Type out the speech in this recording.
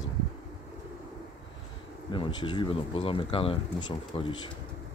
Nie ma dzisiaj drzwi, będą pozamykane, muszą wchodzić.